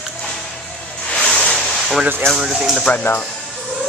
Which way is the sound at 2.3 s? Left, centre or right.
Centre.